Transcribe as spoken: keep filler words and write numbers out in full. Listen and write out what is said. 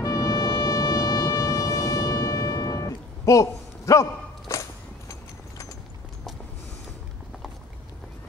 Pozdrav!